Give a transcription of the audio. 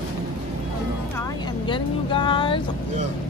I am getting you guys. Yeah.